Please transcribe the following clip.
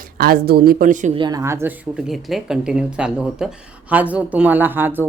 आज दोन्ही पण शिवले आणि आजच शूट घेतले, कंटिन्यू चालू होतं. हा जो तुम्हाला हा जो.